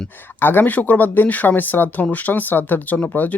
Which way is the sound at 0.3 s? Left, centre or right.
Left.